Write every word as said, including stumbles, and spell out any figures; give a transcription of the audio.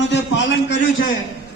જે પાલન કર્યું છે.